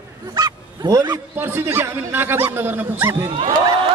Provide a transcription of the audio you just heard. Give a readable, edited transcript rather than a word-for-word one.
भोलि पर्सिदेखि हामी नाका बन्द गर्न पुग्छौँ फेरि।